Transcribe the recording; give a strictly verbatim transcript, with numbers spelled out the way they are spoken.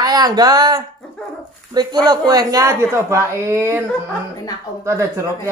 Angga. Mriki lo kuenya dicobain. Hmm. Enak, Om. Itu ada jeruknya.